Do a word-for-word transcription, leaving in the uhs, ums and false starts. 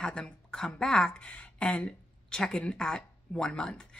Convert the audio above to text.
Had them come back and check in at one month.